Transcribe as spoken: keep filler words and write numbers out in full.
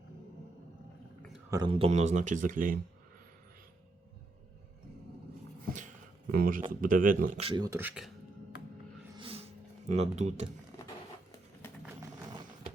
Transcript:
Рандомно, значить, заклеїмо. Ну, може, тут буде видно, якщо його трошки надути.